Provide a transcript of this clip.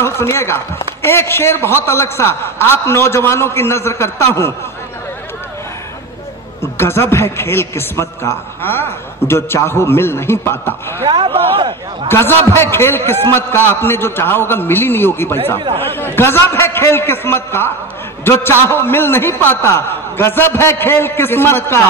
हूं, सुनिएगा। एक शेर बहुत अलग सा आप नौजवानों की नजर करता हूं। गजब है खेल किस्मत का, जो चाहो मिल नहीं पाता। क्या बात है। गजब है खेल किस्मत का, आपने जो चाहा होगा मिली नहीं होगी भाई साहब। गजब है खेल किस्मत का, जो चाहो मिल नहीं पाता। गजब है खेल किस्मत का।